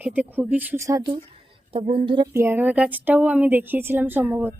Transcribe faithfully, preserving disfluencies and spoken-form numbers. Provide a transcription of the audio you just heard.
খেতে খুবই সুস্বাদু। তা বন্ধুরা, পেয়ারার গাছটাও আমি দেখিয়েছিলাম সম্ভবত।